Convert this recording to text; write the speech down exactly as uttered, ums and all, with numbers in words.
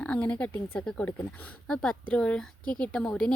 അങ്ങനെ കട്ടിങ്സൊക്കെ കൊടുക്കുന്നത്. അത് പത്ത് രൂപയ്ക്ക് കിട്ടുമ്പോൾ ഒരു.